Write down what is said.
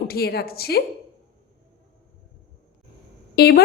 উঠিয়ে রাখছি। এবার।